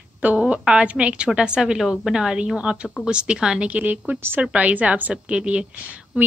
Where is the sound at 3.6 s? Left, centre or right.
Right.